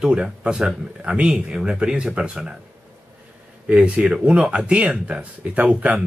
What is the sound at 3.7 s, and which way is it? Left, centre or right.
Speech, centre.